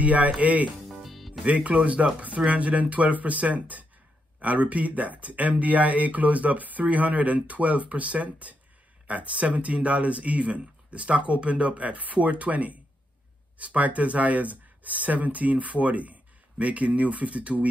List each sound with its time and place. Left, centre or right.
0.0 s speech: right
0.8 s music: centre
1.4 s speech: right